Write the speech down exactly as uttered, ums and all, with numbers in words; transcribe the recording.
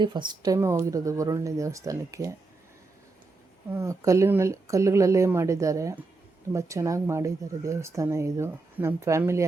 First ಟೈಮೇ ಹೋಗಿರೋದು ಗೊರವನಹಳ್ಳಿ ದೇವಸ್ಥಾನಕ್ಕೆ. ಕಲ್ಲಿನಲ್ಲಿ ಕಲ್ಲುಗಳಲ್ಲೇ ಮಾಡಿದ್ದಾರೆ, ತುಂಬ ಚೆನ್ನಾಗಿ ಮಾಡಿದ್ದಾರೆ ದೇವಸ್ಥಾನ ಇದು. ನಮ್ಮ ಫ್ಯಾಮಿಲಿ.